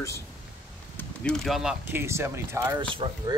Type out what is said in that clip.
New Dunlop K70 tires, front and rear.